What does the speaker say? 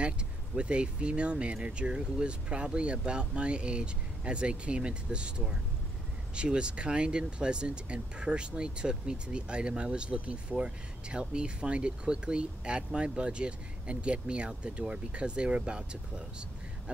With a female manager who was probably about my age as I came into the store. She was kind and pleasant and personally took me to the item I was looking for to help me find it quickly at my budget and get me out the door because they were about to close. I